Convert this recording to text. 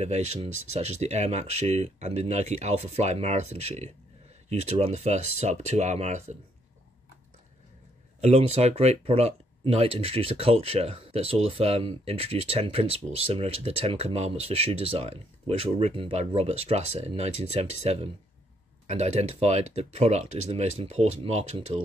Innovations such as the Air Max shoe and the Nike Alphafly marathon shoe, used to run the first sub-2-hour marathon. Alongside great product, Knight introduced a culture that saw the firm introduce 10 principles similar to the 10 Commandments for shoe design, which were written by Robert Strasser in 1977, and identified that product is the most important marketing tool.